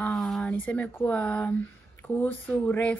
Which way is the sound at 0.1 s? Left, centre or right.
Centre.